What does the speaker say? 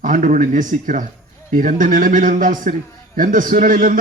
ஆண்டவர் உன்னை நேசிக்கிறார். நீ எந்த நிலைமையில் இருந்தாலும் சரி, எந்த சூழ்நிலையில் இருந்தாலும்.